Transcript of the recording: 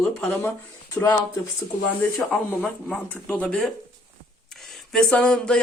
Paramı Troya altyapısı kullandığı için almamak mantıklı olabilir. Ve sanırım da.